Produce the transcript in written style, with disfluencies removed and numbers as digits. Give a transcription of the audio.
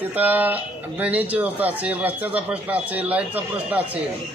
तिथं ड्रेनेजची व्यवस्था असेल, रस्त्याचा प्रश्न असेल, लाईटचा प्रश्न असेल.